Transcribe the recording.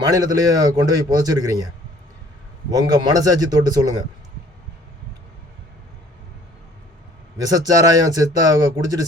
மாநிலத்திலேயே கொண்டு போய் புதைச்சிருக்கிறீங்க. உங்கள் மனசாட்சி தொட்டு சொல்லுங்கள். விஷச்சாராயம் செத்தா குடிச்சிட்டு.